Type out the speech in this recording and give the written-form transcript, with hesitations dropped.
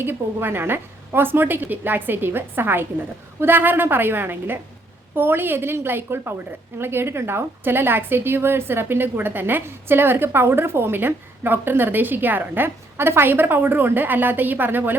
പോകുവാനാണ് osmotic laxative സഹായിക്കുന്നത്. ഉദാഹരണം പറയുകയാണെങ്കിൽ poly ethylene glycol powder നിങ്ങൾ കേട്ടിട്ടുണ്ടാവും. ചില ലാക്സേറ്റീവ് സിറപ്പിൻ്റെ കൂടെ തന്നെ ചിലവർക്ക് പൗഡർ ഫോമിലും ഡോക്ടർ നിർദ്ദേശിക്കാറുണ്ട്. അത് ഫൈബർ പൗഡറും ഉണ്ട്, അല്ലാത്ത ഈ പറഞ്ഞ പോലെ